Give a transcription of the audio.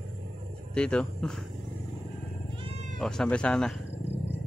Seperti itu. Oh, sampai sana.